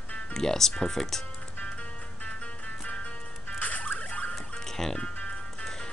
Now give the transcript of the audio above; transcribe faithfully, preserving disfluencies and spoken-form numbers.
Yes, perfect. Cannon.